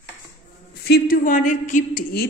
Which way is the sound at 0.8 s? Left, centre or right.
Left.